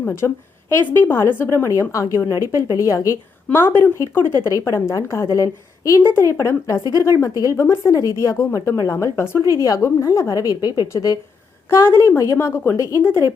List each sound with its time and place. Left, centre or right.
0.7 s a woman's voice: left
3.5 s a woman's voice: left
11.7 s speech: left
12.7 s a woman's voice: left